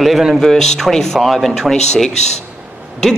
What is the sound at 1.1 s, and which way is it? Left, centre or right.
Speech, centre.